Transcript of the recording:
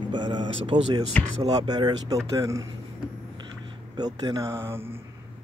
But supposedly it's a lot better. It's built in.